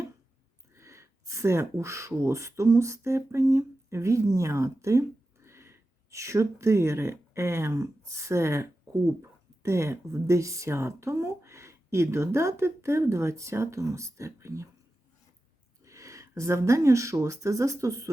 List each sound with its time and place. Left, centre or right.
0.7 s speech: right
15.8 s speech: right